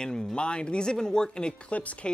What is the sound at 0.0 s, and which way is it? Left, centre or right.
Speech, left.